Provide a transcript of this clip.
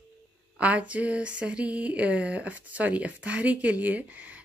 आज सहरी, सॉरी, अफ्तारी के लिए।